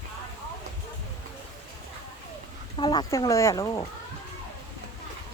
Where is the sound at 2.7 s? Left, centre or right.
Centre.